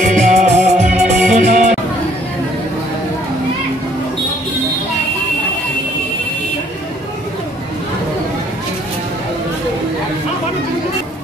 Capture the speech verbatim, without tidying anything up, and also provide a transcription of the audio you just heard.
सुना।